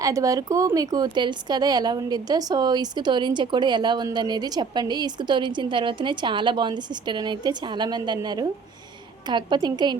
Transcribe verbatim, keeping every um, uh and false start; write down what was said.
అది వరకు మీకు తెలుసు కదా ఎలా ఉండిద్దో. సో ఇసుక తోలించే కూడా ఎలా ఉందనేది చెప్పండి. ఇసుక తోలించిన తర్వాతనే చాలా బాగుంది సిస్టర్ అని అయితే చాలామంది అన్నారు. కాకపోతే ఇంకా.